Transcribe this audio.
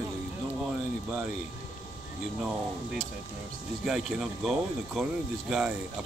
You don't want anybody, you know, this guy cannot go in the corner, this guy.